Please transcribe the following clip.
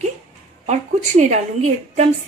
और कुछ नहीं डालूंगी, एकदम।